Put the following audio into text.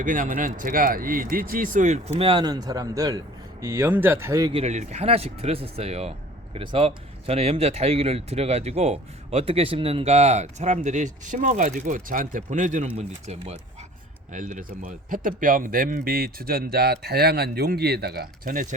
왜냐면은 제가 이 리치소일 구매하는 사람들 이 염자 다육이를 이렇게 하나씩 들었었어요. 그래서 저는 염자 다육이를 들여가지고 어떻게 심는가 사람들이 심어가지고 저한테 보내주는 분도 있어요. 뭐 예를 들어서 뭐 페트병, 냄비, 주전자 다양한 용기에다가 전에.